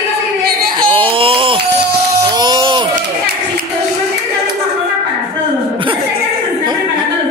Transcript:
Oh. Oh. Chicos, no es la misma cosa para todos.